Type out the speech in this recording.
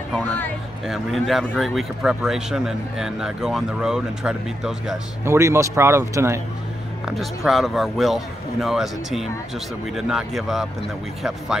Opponent, and we need to have a great week of preparation and go on the road and try to beat those guys. And what are you most proud of tonight? I'm just proud of our will, you know, as a team, just that we did not give up and that we kept fighting.